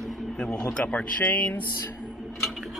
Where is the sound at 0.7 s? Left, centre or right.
Left.